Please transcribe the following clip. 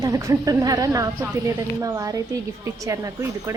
అనుకుంటున్నారా? నాకు తెలియదండి. మా వారైతే ఈ గిఫ్ట్ ఇచ్చారు నాకు. ఇది కూడా.